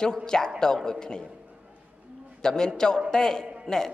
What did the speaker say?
ជ្រុះចាក់តងដូចគ្នាតែមានចុតិណែ។